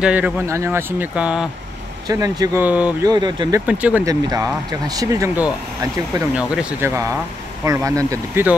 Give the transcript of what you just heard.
자, 여러분 안녕하십니까. 저는 지금 여의도 몇 번 찍은 데입니다. 제가 한 10일 정도 안 찍었거든요. 그래서 제가 오늘 왔는데 비도.